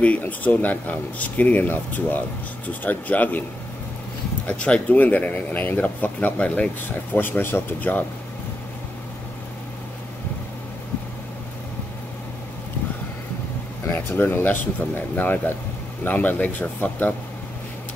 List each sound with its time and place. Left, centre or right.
0.3 s speech: left
4.5 s speech: left
7.2 s speech: left
13.9 s speech: left